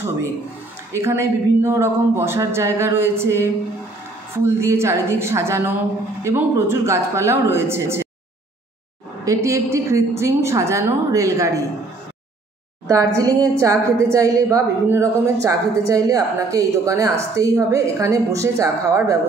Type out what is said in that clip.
ছবি। এখানে বিভিন্ন রকম বসার জায়গা রয়েছে, ফুল দিয়ে চারিদিক সাজানো এবং প্রচুর গাছপালাও রয়েছে। এটি একটি কৃত্রিম সাজানো রেলগাড়ি। দার্জিলিংয়ের চা খেতে চাইলে বা বিভিন্ন রকমের চা খেতে চাইলে আপনাকে এই দোকানে আসতেই হবে। এখানে বসে চা খাওয়ার ব্যবস্থা।